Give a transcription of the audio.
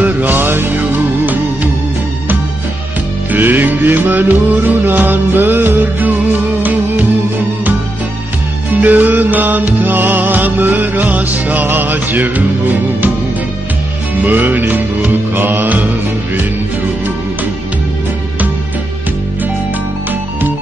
Merayu tinggi menurunan merdu, dengan tak merasa jemu menimbulkan rindu.